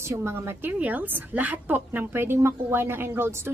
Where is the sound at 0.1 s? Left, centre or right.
Right.